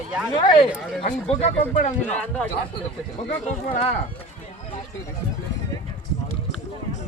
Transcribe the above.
ಹಂಗ್ ಬೊಗ್ಗಕ್ ಹೋಗ್ಬೇಡ ನೀನು, ಬೊಗ್ಗಕ್ ಹೋಗ್ಬೇಡ.